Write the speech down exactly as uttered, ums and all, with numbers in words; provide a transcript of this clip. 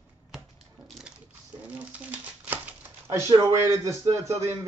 Henrik Samuelsson. I should have waited just until the end of